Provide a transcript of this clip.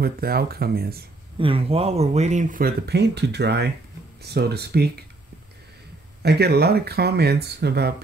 What the outcome is. And while we're waiting for the paint to dry, so to speak, I get a lot of comments about